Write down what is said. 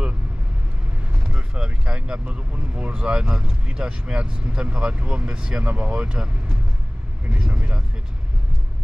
Durchfall habe ich keinen gehabt, nur so Unwohlsein, also Gliederschmerzen, Temperatur ein bisschen, aber heute bin ich schon wieder fit.